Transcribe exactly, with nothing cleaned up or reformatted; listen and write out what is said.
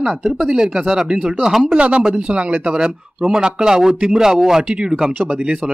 நான் திருப்பதியில இருக்கேன் சார் அப்படின்னு சொல்லிட்டு ஹம்பிளா தான் பதில் சொன்னாங்களே தவிர ரொம்ப நக்கலாவோ திமிராவோ அட்டிடியூடு காமிச்சோ பதிலே சொல்ல.